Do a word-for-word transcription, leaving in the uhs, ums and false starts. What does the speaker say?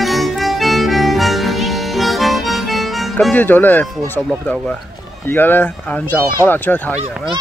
今朝早咧負十六度㗎，而家咧晏晝可能出咗太陽啦。